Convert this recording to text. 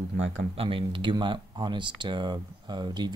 My I mean, give my honest review.